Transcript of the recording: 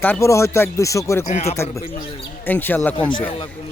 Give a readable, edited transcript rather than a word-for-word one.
তারপরে হয়তো 100-200 করে কমতে থাকবে, ইনশাল্লাহ কমবে।